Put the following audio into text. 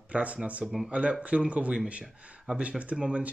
pracy nad sobą, ale ukierunkowujmy się, abyśmy w tym momencie